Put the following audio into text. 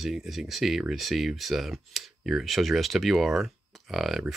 As you can see, it receives it shows your SWR, it